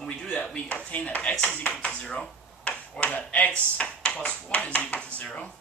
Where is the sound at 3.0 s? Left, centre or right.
Left.